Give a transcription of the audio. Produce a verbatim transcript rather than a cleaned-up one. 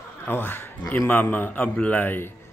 Awa, Imam Ablaye.